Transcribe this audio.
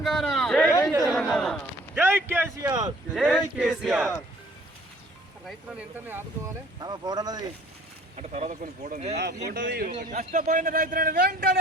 జై తెలంగాణ. జై కేసీఆర్. జై కేసీఆర్. రైతులను వెంటనే ఆదుకోవాలి. నష్టపోయిన రైతులను వెంటనే.